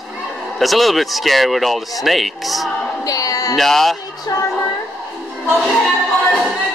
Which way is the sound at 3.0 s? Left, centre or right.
Left.